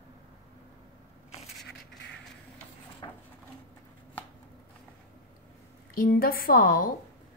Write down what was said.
In the fall,